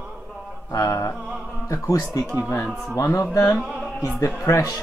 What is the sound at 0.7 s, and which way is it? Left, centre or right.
Speech, left.